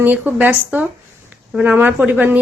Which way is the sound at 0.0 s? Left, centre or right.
Right.